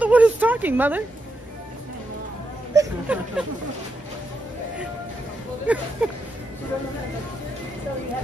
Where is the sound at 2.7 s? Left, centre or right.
Centre.